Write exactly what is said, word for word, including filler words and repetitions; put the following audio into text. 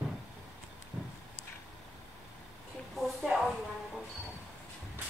Can post that or you wanna go check?